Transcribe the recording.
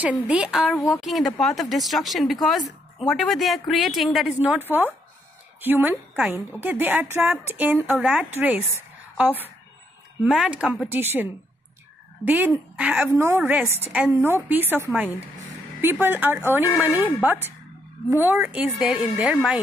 They are walking in the path of destruction because whatever they are creating, that is not for humankind. Okay, they are trapped in a rat race of mad competition. They have no rest and no peace of mind. People are earning money, but more is there in their mind.